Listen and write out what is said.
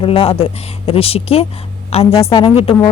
അത് ഋഷിക്ക് അഞ്ചാം സ്ഥാനം കിട്ടുമ്പോൾ.